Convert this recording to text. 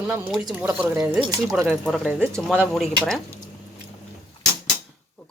மூடிச்சு மூட போகிறது கிடையாது, விசில் போட போகிறது கிடையாது, சும்மா தான் மூடிக்க போகிறேன்.